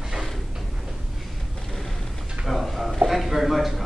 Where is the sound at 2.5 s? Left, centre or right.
Centre.